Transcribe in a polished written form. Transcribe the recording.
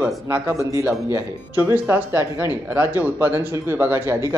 नाकाबंदी लावली आहे. 24 तास त्या ठिकाणी राज्य उत्पादन शुल्क विभागाचे अधिकारी.